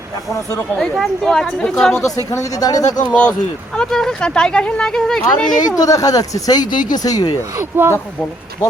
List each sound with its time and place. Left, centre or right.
0.8 s speech: centre
2.1 s speech: left
3.1 s speech: centre
5.6 s speech: left
7.0 s speech: left
7.7 s speech: right